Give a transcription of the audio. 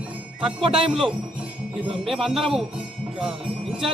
తక్కువ టైంలో మేమందరము ఇన్ఛార్జ్.